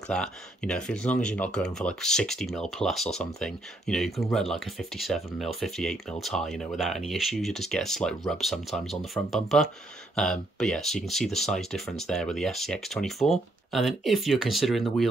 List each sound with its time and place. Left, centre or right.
0.1 s speech: centre